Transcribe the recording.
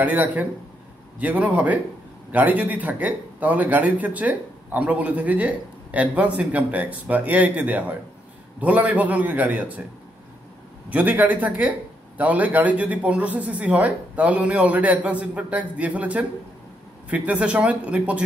গাড়ি রাখেন, যে কোনোভাবে গাড়ি যদি থাকে তাহলে গাড়ির ক্ষেত্রে আমরা বলে থাকি যে advance income tax বা এআইটি দেওয়া হয়। ধরলাম এই ভদ্রলোকের গাড়ি আছে, যদি গাড়ি থাকে তাহলে গাড়ি যদি 1500 সিসি হয় তাহলে উনি already advance income tax দিয়ে ফেলেছেন, ফিটনেসের সময় উনি 25।